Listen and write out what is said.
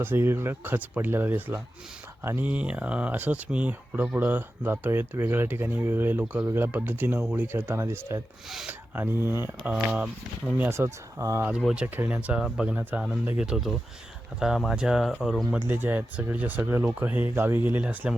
सगळीकडं खच पडलेला दिसला. आणि असंच मी पुढं पुढं जातो आहे, वेगवेगळ्या ठिकाणी वेगवेगळे लोकं वेगळ्या पद्धतीनं होळी खेळताना दिसत आहेत. आणि मग मी असंच आजूबाजूच्या खेळण्याचा, बघण्याचा आनंद घेत होतो. आता माझ्या रूममधले जे आहेत सगळेच्या सगळे लोकं हे गावी गेलेले असल्यामुळे.